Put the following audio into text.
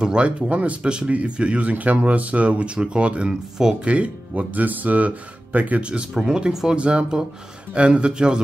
The right one, especially if you're using cameras which record in 4K, what this package is promoting, for example, and that you have the